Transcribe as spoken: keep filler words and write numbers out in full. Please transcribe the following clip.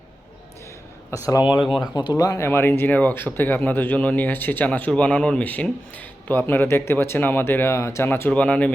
আসসালামু আলাইকুম রহমতুল্লাহ। MR engineer workshop থেকে আপনাদের জন্য নিয়ে আসছি চানাচুর বানানোর মেশিন। তো আপনারা দেখতে পাচ্ছেন আমাদের চানাচুর বানানোর।